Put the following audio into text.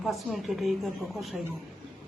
5 minute এটা এই করবো, কষাইব।